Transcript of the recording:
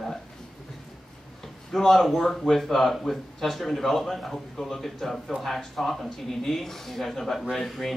That. Doing a lot of work with test-driven development. I hope you go look at Phil Haack's talk on TDD. You guys know about red, green,